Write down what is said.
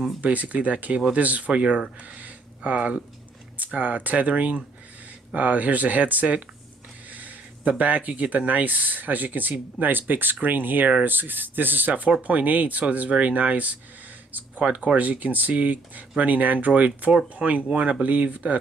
Basically that cable. This is for your tethering. Here's a headset. The back, you get the nice, as you can see, nice big screen here. This is a 4.8, so this is very nice. It's quad core, as you can see, running Android 4.1, I believe.